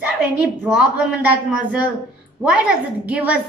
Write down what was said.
Is there any problem in that muscle? Why does it give us